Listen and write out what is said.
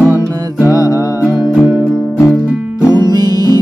যায়। তুমি।